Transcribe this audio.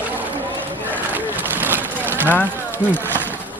Na?